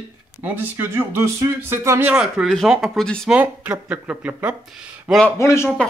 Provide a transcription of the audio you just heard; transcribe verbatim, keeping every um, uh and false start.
Mon disque dur dessus, c'est un miracle les gens, applaudissements, clap, clap, clap, clap, clap. Voilà, bon les gens, par